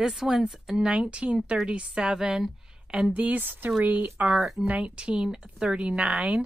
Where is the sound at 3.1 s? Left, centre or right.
Right.